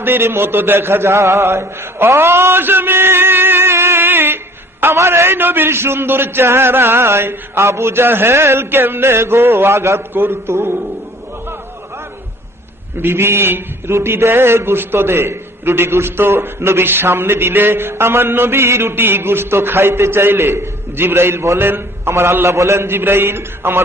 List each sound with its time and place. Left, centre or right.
0.0 s a sound: right
4.9 s a man's voice: right
10.2 s a man's voice: right
13.0 s a man's voice: right